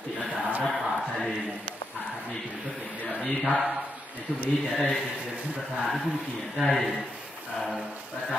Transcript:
จิตอาสารักป่าชายเลนหาดทะเลเฉลิมพระเกียรติในวันนี้ครับในช่วงนี้จะได้เชิญท่านประธานและผู้มีเกียรติได้ ประจำ